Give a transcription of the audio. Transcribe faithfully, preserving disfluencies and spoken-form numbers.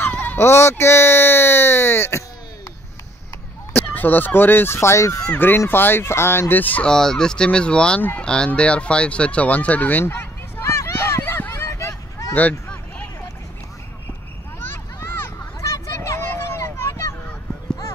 Okay. So the score is five, green five, and this uh, this team is one, and they are five. So it's a one side win. Good.